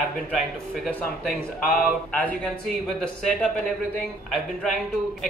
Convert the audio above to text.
I've been trying to figure some things out. As you can see with the setup and everything, I've been trying to